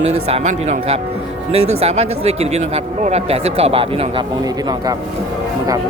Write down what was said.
1 ถึง 3 วันพี่น้องครับ1 ถึง 3 วันจะได้กินพี่น้องครับโลละ89 บาทพี่น้องครับตรงนี้พี่น้องครับ นะครับ